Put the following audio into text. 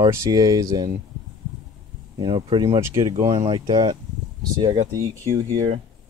RCAs and, you know, pretty much get it going like that. See, I got the EQ here.